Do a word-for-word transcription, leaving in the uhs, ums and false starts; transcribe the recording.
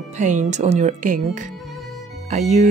Paint on your ink. I use